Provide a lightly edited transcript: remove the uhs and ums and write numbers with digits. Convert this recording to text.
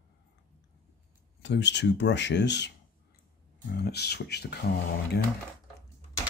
Those two brushes, let's switch the car on again.